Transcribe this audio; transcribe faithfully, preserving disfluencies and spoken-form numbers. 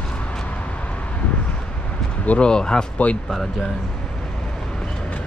Siguro half point para dyan.